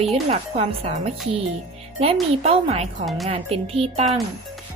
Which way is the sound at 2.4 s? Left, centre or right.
Right.